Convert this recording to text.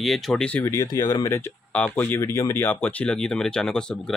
ये छोटी सी वीडियो थी। अगर मेरे आपको ये वीडियो मेरी आपको अच्छी लगी तो मेरे चैनल को सब्सक्राइब।